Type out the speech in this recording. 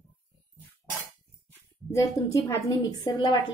जर तुमची भाजणी मिक्सरला वाटली.